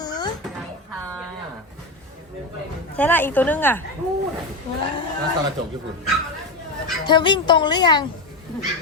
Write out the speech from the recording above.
ค่ะ ใช่ละอีกตัวนึงอ่ะ น่าสกระจกญี่ปุ่น เธอวิ่งตรงหรือยัง